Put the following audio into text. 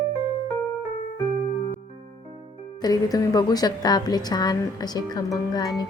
तर इथे तुम्ही बघू शकता आपले छान असे खमंग आणि